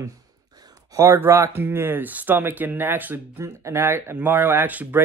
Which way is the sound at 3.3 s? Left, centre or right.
Right.